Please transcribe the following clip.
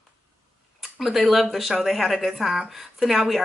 But they loved the show. They had a good time. So now we are